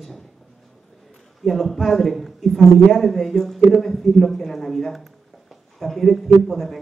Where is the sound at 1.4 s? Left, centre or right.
Centre.